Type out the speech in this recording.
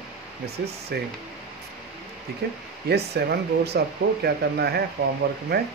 Mrs Singh. ठीक है, ये 7 बोर्ड्स आपको क्या करना है होमवर्क में।